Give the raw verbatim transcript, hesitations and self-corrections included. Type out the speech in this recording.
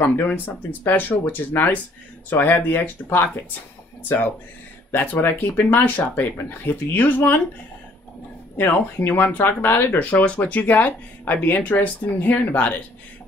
I'm doing something special, which is nice. So I have the extra pockets. So that's what I keep in my shop apron. If you use one, you know, and you want to talk about it or show us what you got, I'd be interested in hearing about it.